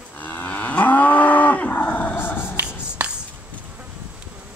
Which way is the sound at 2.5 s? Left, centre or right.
Centre.